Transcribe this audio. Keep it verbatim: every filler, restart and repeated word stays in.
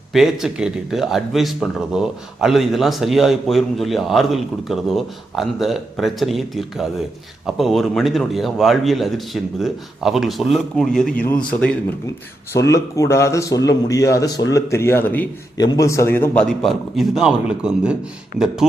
பேச்சை கேட்டுட்டு அட்வைஸ் பண்ணுறதோ அல்லது இதெல்லாம் சரியாக போயிரும்னு சொல்லி ஆறுதல் கொடுக்கறதோ அந்த பிரச்சனையை தீர்க்காது. அப்போ ஒரு மனிதனுடைய வாழ்வியல் அதிர்ச்சி என்பது அவர்கள் சொல்லக்கூடியது இருபது சதவீதம் இருக்கும். சொல்லக்கூடாத, சொல்ல முடியாத, சொல்ல தெரியாதவை எண்பது சதவீதம் பாதிப்பாக இருக்கும். இதுதான் அவர்களுக்கு வந்து இந்த.